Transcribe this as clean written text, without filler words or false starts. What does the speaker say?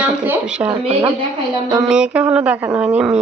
সাথে একটু শেয়ার করলাম। তো মেয়েকে হলো দেখানো হয়নি।